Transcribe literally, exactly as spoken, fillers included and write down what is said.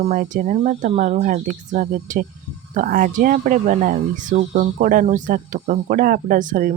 મારી ચેનલમાં તમારું હાર્દિક સ્વાગત છે. તો આજે આપણે બનાવીશું કંકોડાનું શાક. તો કંકોડા આપણા શરીર